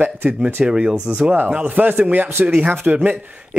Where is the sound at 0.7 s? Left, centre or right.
Right.